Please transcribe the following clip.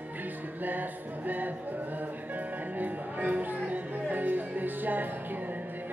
Peace could last forever. And in my first memories, they shot Kennedy.